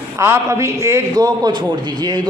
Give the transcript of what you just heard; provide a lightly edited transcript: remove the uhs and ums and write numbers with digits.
आप अभी एक दो को छोड़ दीजिए, एक।